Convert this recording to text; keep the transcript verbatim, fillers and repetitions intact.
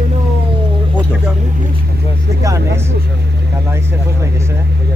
Όντως. Τι κάνεις; Καλά είσαι, πώς λέγεσαι;